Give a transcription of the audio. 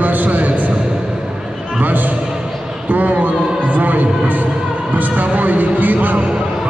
Приглашается Баштовой Никита.